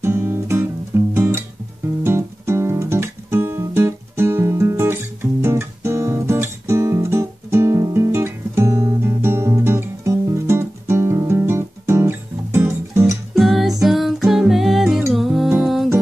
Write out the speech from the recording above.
Nights don't come any longer.